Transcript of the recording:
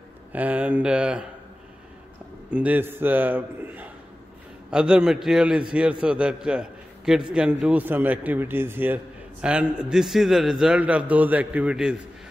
And this other material is here so that kids can do some activities here. And this is the result of those activities.